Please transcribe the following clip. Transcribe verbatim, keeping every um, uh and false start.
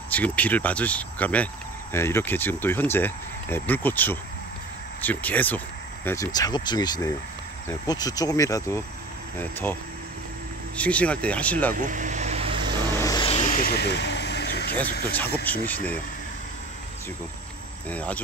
지금 비를 맞으실감에 이렇게 지금 또 현재 물고추 지금 계속 지금 작업 중이시네요. 고추 조금이라도 더 싱싱할 때 하시려고 이렇게 해서들 지금 계속 또 작업 중이시네요. 지금 아주.